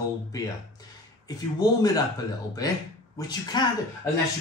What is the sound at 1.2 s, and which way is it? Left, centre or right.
Speech, centre.